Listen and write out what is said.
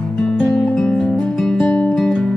Thank you.